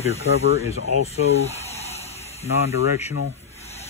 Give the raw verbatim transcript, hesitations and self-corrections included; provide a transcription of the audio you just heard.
Their cover is also non-directional.